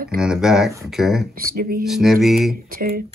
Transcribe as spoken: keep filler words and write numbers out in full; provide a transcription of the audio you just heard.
And then the back, okay. Snivy. Snivy. Two.